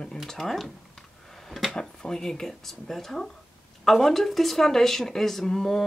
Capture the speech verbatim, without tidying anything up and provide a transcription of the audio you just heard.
In time. Hopefully it gets better. I wonder if this foundation is more